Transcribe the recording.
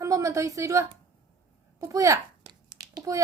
한 번만 더 있어. 이리 와. 뽀뽀야. 뽀뽀야.